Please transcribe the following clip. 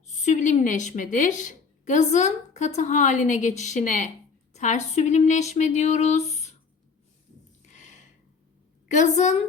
Süblimleşmedir. Gazın katı haline geçişine ters süblimleşme diyoruz. Gazın